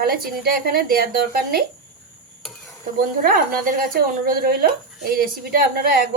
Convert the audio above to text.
তাহলে চিনিটা এখানে দেওয়ার দরকার নেই। তো বন্ধুরা, আপনাদের কাছে অনুরোধ রইল, এই রেসিপিটা আপনারা একবার।